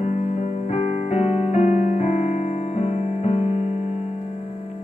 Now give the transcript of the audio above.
(no speech)